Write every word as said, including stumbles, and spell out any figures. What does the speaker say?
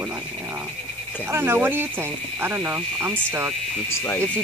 Yeah. I don't know. What do you think? I don't know. I'm stuck. It's like If you